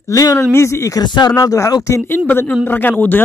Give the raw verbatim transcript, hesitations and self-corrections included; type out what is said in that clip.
Lionel Messi iyo Cristiano Ronaldo waxaa ogtihiin in badan in raggan uu.